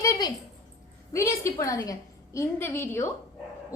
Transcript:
Wait, wait, video skip பண்ணாதீங்க. இந்த video.